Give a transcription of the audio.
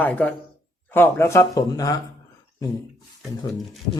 ก็ชอบแล้วครับผมนะฮะ นี่เป็นหุ่น